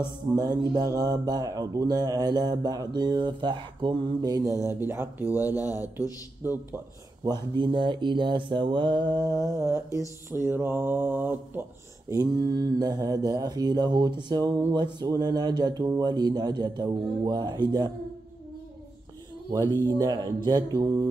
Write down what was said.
خصمان بغى بعضنا على بعض فاحكم بيننا بالحق ولا تشطط واهدنا إلى سواء الصراط. إن هذا أخي له 99 نعجة ولي نعجة واحدة.